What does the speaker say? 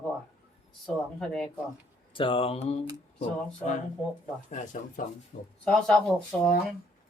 พ่อ สองเท่าใดก่อน 2 226 บ่ 226 2262